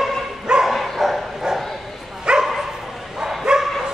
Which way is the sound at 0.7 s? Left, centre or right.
Centre.